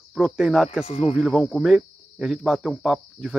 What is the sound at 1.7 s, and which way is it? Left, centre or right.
Speech, centre.